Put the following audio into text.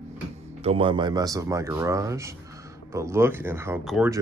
Don't mind my mess of my garage, but look at how gorgeous.